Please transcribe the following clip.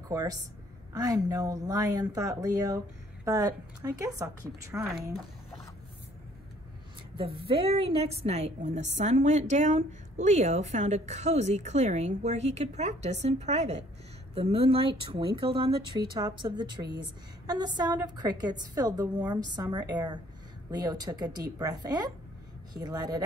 Course. I'm no lion, thought Leo, but I guess I'll keep trying. The very next night, when the sun went down, Leo found a cozy clearing where he could practice in private. The moonlight twinkled on the treetops of the trees, and the sound of crickets filled the warm summer air. Leo took a deep breath in. He let it